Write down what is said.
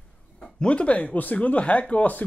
Muito bem, o segundo hack ou a